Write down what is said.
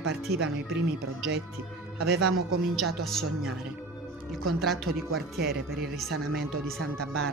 Partivano i primi progetti, avevamo cominciato a sognare. Il contratto di quartiere per il risanamento di Santa Barbara.